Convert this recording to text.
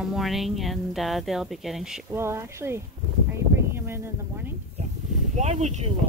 Morning, and they'll be getting well, actually, are you bringing them in in the morning? Yeah. Why would you?